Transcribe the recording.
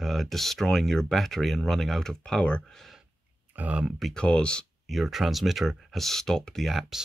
destroying your battery and running out of power because your transmitter has stopped the apps.